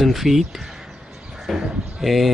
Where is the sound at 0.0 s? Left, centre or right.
Centre.